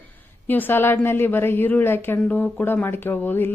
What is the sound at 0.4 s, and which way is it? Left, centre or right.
A woman's voice, left.